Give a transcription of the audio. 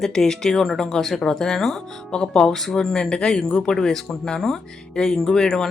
టేస్టీగా ఉండడం కోసం ఇక్కడ నేను ఒక పావు స్పూన్ నిండుగా ఇంగు పొడి వేసుకుంటున్నాను. ఇలా ఇంగు వేయడం వల్ల.